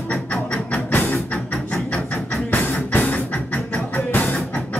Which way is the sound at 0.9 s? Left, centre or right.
Left.